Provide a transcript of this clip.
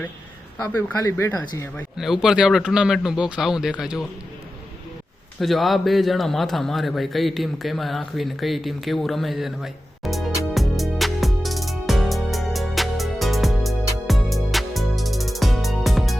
આપણે ખાલી બેઠા છીએ ભાઈ. અને ઉપરથી આપણે ટુર્નામેન્ટનું બોક્સ આવું દેખાય, જુઓ. તો જો આ બે જણા માથા મારે ભાઈ, કઈ ટીમ કેમાં નાખવી ને કઈ ટીમ કેવું રમે છે ને ભાઈ.